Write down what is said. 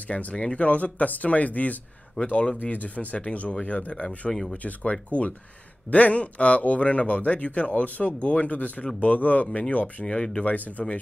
Cancelling. And you can also customize these with all of these different settings over here that I'm showing you, which is quite cool. Then over and above that, you can also go into this little burger menu option here, your device information.